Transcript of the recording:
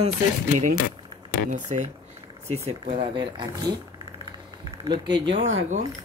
Entonces, miren, no sé si se pueda ver aquí. Lo que yo hago